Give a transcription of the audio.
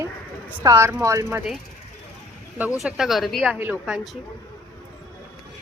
Star मॉलमध्ये बघू शकता, गर्दी आहे लोकांची.